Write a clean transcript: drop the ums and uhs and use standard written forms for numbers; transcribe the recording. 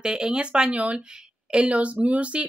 En español en los Music.